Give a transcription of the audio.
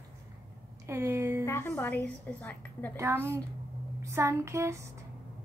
It is Bath and Bodies is like the best. Sun Kissed.